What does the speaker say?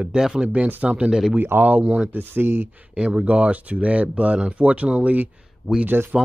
Definitely been something that we all wanted to see in regards to that, but unfortunately, we just fumbled.